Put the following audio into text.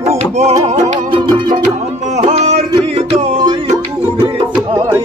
ভুবন, আমার হৃদয় পুড়ে ছাই।